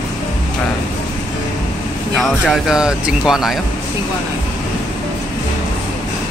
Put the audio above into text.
嗯，然后叫一个金瓜奶哦。金瓜奶。